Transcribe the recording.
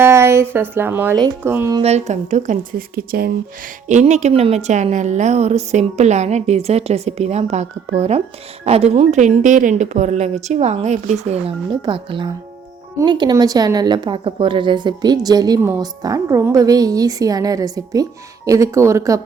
Guys, அஸ்ஸலாமு அலைக்கும். Welcome to Kansi's kitchen. இன்றைக்கும் நம்ம சேனலில் ஒரு சிம்பிளான டிசர்ட் ரெசிபி தான் பார்க்க போகிறோம். அதுவும் ரெண்டே ரெண்டு பொருளை வச்சு வாங்க எப்படி செய்யலாம்னு பார்க்கலாம். இன்றைக்கி நம்ம சேனலில் பார்க்க போகிற ரெசிபி ஜெலி மோஸ் தான். ரொம்பவே ஈஸியான ரெசிபி. இதுக்கு ஒரு கப்